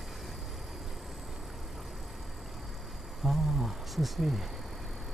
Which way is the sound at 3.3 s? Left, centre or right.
Centre.